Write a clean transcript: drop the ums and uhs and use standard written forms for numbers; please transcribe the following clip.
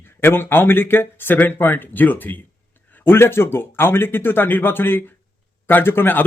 এবং আওয়ামী লীগকে 7.03। উল্লেখযোগ্য, আওয়ামী লীগ কিন্তু তার নির্বাচনী কার্যক্রমে।